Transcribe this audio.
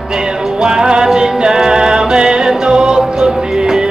Then winding down that old familiar.